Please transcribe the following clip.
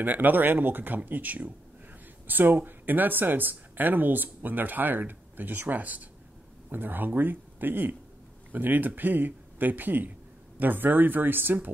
Another animal could come eat you. So in that sense, animals, when they're tired, they just rest. When they're hungry, they eat. When they need to pee, they pee. They're very, very simple.